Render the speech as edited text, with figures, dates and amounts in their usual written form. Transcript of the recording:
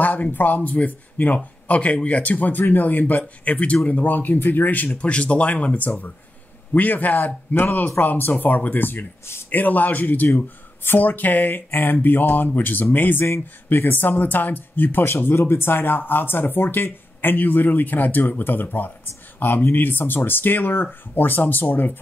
Having problems with, you know, okay, we got 2.3 million, but if we do it in the wrong configuration, it pushes the line limits over. We have had none of those problems so far with this unit. It allows you to do 4K and beyond, which is amazing because some of the times you push a little bit side out outside of 4K and you literally cannot do it with other products. You need some sort of scaler or some sort of